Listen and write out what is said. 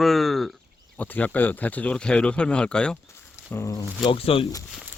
어떻게 할까요? 대체적으로 개요를 설명할까요? 여기서.